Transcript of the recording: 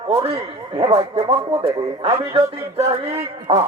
করি। হ্যাঁ ভাই, কেমন পদে রে? আমি যদি চাহি। হ্যাঁ।